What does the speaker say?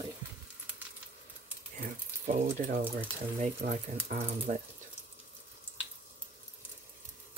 And fold it over to make like an omelet.